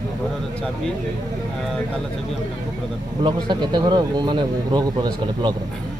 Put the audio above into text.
ଘରର ଚାବି, ତାଲା ଚାବି ଆମେ ତାଙ୍କୁ ପ୍ରଦାନ। ବ୍ଲକର ସାର୍ କେତେ ଘର ମାନେ ଗୃହକୁ ପ୍ରବେଶ କଲେ ବ୍ଲକର?